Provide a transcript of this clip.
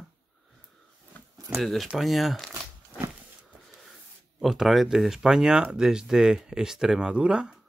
Desde España. Otra vez desde España, desde Extremadura.